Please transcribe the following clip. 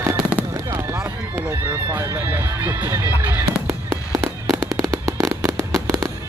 They got a lot of people over there fighting.